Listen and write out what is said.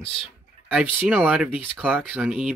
I've seen a lot of these clocks on eBay.